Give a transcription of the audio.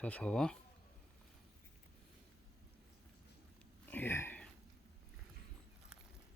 쳐서 예.